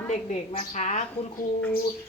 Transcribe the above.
เด็กๆนะคะ คุณครู